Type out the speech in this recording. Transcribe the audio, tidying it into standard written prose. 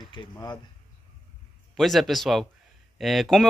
Queimada. Pois é, pessoal. Como